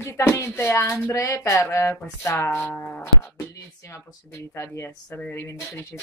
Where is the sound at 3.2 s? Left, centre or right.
Left.